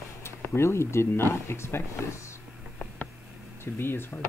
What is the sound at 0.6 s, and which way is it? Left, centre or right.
Speech, left.